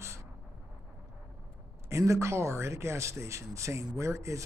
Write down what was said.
In the car at a gas station saying, "Where is